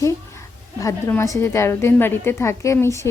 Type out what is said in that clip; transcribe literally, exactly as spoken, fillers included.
ভাদ্র মাসে যে তেরো দিন বাড়িতে থাকে, আমি সেই।